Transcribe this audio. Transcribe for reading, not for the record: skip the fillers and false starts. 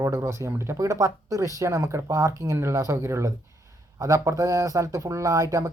Road cross ചെയ്യാൻ വേണ്ടിയിട്ട്. അപ്പോൾ ഇവിടെ 10 റിക്ഷയാണ് നമുക്ക് പാർക്കിങ്ങിനുള്ള സൗകര്യമുള്ളത്. അതപ്പുറത്തെ സ്ഥലത്ത് ഫുള്ളായിട്ടാകുമ്പോൾ.